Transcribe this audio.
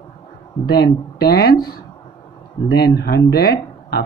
then tens, then hundred,